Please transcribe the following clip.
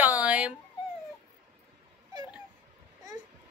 Time.